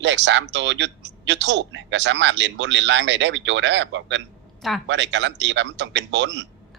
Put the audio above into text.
เลขสามตัวยูทูบเนี่ยก็สามารถเล่นบนเล่นล่างได้เด้อพี่โจเด้อบอกเพิ่น จ้ะ บ่ได้การันตีว่ามันต้องเป็นบน